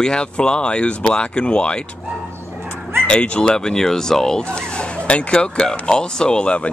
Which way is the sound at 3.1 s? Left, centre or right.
Centre.